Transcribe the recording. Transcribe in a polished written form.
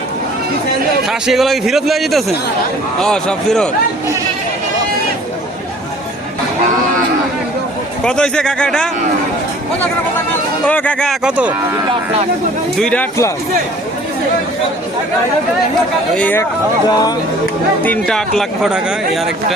খাসি এগুলো কি ফেরত লয়ে যেতেছেন? ও, সব ফেরত। কত হয়েছে কাকা এটা? ও কাকা, কত? দুইটা 8 লাখ। এই একটা তিনটা 8 লক্ষ টাকা, এই আরেকটা।